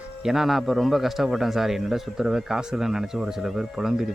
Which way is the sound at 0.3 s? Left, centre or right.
Centre.